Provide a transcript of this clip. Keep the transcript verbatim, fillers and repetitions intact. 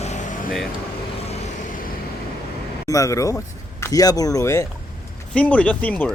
네. 마지막으로 디아블로의 심볼이죠, 심볼.